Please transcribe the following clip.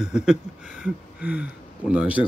これ何してん。